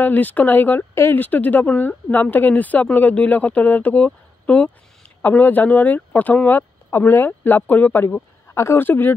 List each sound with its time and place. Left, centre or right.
0.0 s speech: left